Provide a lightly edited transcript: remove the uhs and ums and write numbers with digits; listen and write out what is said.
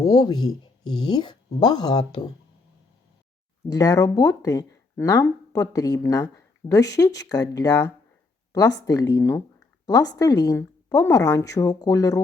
Довгі, їх багато. Для роботи нам потрібна дощечка для пластиліну, пластилін помаранчевого кольору.